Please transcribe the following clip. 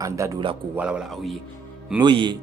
An da don la k'o walawala aw ye, n'o ye.